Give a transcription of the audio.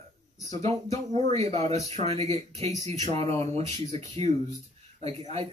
So don't worry about us trying to get Kaceytron on once she's accused. Like,